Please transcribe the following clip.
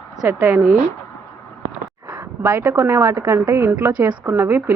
Set అయినాయి. బయట కొనే వాటికంటే ఇంట్లో చేసుకున్నవి.